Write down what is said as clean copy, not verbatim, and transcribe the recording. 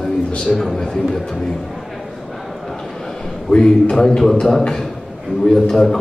In the second, I think that we try to attack, and we attack.